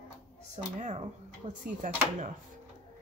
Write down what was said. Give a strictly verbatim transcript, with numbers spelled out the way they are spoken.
So now, let's see if that's enough.